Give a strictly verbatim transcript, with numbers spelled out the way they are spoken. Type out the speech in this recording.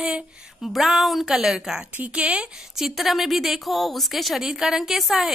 है? Brown colour का, ठीक है। चित्र में भी देखो उसके शरीर का रंग कैसा है।